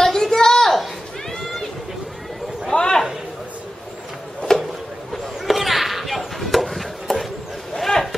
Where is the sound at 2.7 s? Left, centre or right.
Left.